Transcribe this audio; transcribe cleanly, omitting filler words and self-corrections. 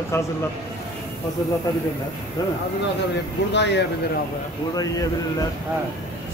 Hazırlatabilirler, değil mi? Hazırlatabilir. Burada yiyebilir abi. Burada yiyebilirler. Evet.